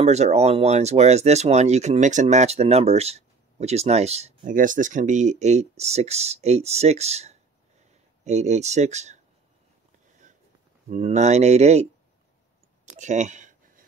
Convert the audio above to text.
Numbers are all in ones, whereas this one you can mix and match the numbers, which is nice. I guess this can be 8686, 886, 988. Okay.